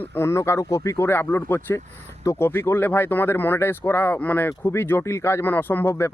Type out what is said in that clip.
অন্য কারো কপি করে আপলোড করছে। তো কপি করলে ভাই তোমাদের মনিটাইজ করা মানে খুবই জটিল কাজ, মানে অসম্ভব ব্যাপার।